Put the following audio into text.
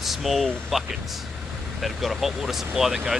Small buckets that have got a hot water supply that goes